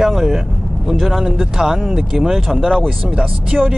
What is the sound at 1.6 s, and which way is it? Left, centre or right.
Speech, centre.